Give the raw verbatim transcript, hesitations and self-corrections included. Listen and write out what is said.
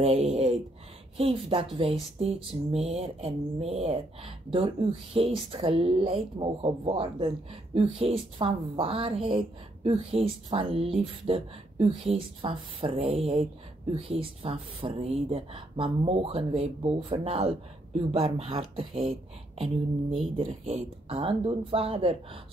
Vrijheid. Geef dat wij steeds meer en meer door uw geest geleid mogen worden. Uw geest van waarheid, uw geest van liefde, uw geest van vrijheid, uw geest van vrede. Maar mogen wij bovenal uw barmhartigheid en uw nederigheid aandoen, Vader.